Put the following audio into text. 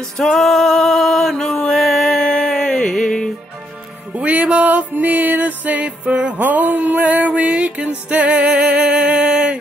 Torn away. We both need a safer home where we can stay.